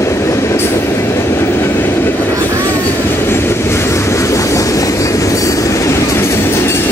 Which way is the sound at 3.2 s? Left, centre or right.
Left.